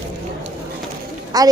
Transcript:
আর।